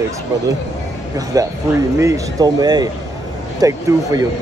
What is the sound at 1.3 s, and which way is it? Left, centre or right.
Speech, centre.